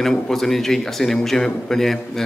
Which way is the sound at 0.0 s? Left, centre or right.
Centre.